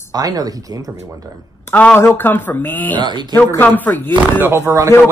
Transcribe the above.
I know that he came for me one time. Oh, he'll come for me. Yeah, he'll come for you. The whole Veronica.